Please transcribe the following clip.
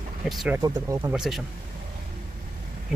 Let's record the whole conversation.